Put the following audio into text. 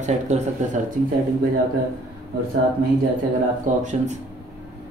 Set कर सकते हैं सर्चिंग सेटिंग पे जाकर। और साथ में ही जैसे अगर आपका ऑप्शंस।